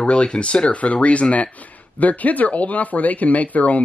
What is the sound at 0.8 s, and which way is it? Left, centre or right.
Speech, left.